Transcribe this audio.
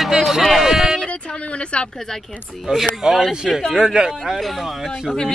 You need to tell me when to stop because I can't see. Okay. Oh shit, you're good. I don't know actually.